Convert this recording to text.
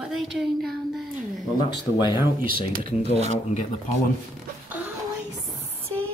What are they doing down there? Well, that's the way out, you see. They can go out and get the pollen. Oh, I see.